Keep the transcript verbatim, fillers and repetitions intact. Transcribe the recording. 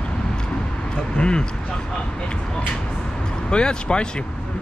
Mm. Oh yeah, it's spicy.